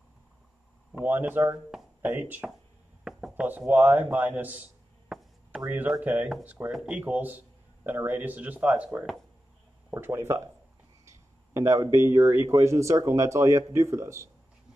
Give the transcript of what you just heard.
1 is our h, plus y minus 3 is our k squared equals, then our radius is just 5 squared, or 25. And that would be your equation of the circle, and that's all you have to do for those.